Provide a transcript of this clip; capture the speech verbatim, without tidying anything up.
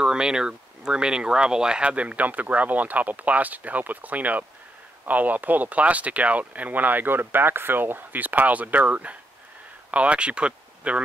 The remainder, remaining gravel, I had them dump the gravel on top of plastic to help with cleanup. I'll uh, pull the plastic out, and when I go to backfill these piles of dirt, I'll actually put the